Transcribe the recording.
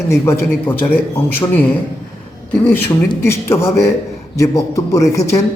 নির্বাচনী প্রচারে অংশ নিয়ে তিনি সুনির্দিষ্টভাবে যে বক্তব্য রেখেছেন।